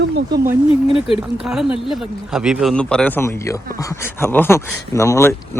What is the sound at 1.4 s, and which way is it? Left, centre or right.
Speech, centre.